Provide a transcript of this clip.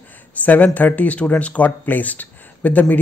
730 students got placed with the median.